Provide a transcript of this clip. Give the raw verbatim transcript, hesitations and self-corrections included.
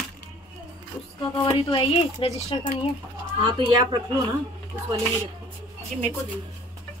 उसका कवर ही तो है ये, रजिस्टर का नहीं है। हाँ तो ये आप रख लो ना, उस वाले में रखो। ये मेरे को दे।